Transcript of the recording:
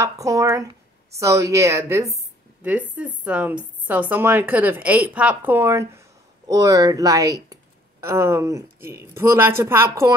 Popcorn. So yeah, this is so someone could have ate popcorn or like pull out your popcorn.